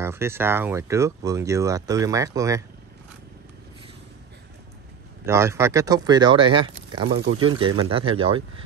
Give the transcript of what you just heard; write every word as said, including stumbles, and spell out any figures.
Phía sau ngoài trước vườn dừa tươi mát luôn ha. Rồi, Khoa kết thúc video ở đây ha. Cảm ơn cô chú anh chị mình đã theo dõi.